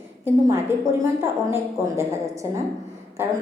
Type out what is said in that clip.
কিন্তু মাটির পরিমাণটা অনেক কম দেখা যাচ্ছে না, কারণ।